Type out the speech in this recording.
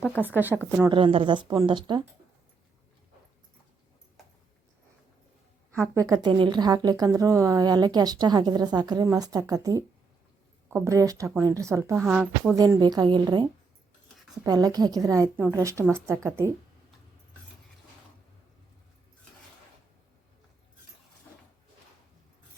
ಕಸ್ಕಸ್ ಹಾಕ್ತೀನಿ ನೋಡ್ರಿ ಒಂದು ಅರ್ಧ ಸ್ಪೂನ್ದಷ್ಟು. ಹಾಕ್ಬೇಕತ್ತೇನಿಲ್ಲ ರೀ, ಹಾಕ್ಲಿಕ್ಕಂದ್ರೂ ಏಲಕ್ಕಿ ಅಷ್ಟೇ ಹಾಕಿದ್ರೆ ಸಾಕ್ರಿ, ಮಸ್ತ್ ಆಕತಿ. ಕೊಬ್ಬರಿ ಅಷ್ಟು ಹಾಕೊಂಡಿನ್ರಿ, ಸ್ವಲ್ಪ ಹಾಕೋದೇನು ಬೇಕಾಗಿಲ್ಲ ರೀ. ಸ್ವಲ್ಪ ಏಲಕ್ಕಿ ಹಾಕಿದ್ರೆ ಆಯ್ತು ನೋಡ್ರಿ, ಎಷ್ಟು ಮಸ್ತ್ ಆಕತಿ.